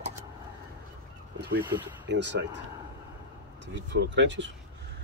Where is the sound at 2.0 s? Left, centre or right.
Right.